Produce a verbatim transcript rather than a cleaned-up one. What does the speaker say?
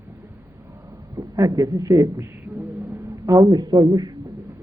Herkesi şey etmiş. Almış, soymuş.